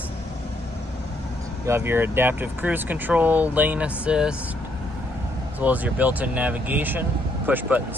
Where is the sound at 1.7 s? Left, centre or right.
Centre.